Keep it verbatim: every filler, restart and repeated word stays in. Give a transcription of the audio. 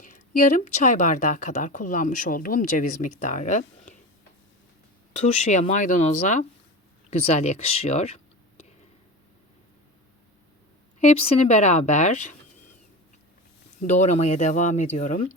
Yarım çay bardağı kadar kullanmış olduğum ceviz miktarı. Turşuya, maydanoza güzel yakışıyor. Hepsini beraber doğramaya devam ediyorum.